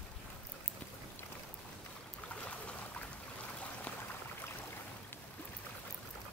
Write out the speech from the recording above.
(no speech)